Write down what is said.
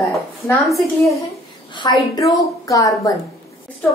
नाम से क्लियर है, हाइड्रोकार्बन।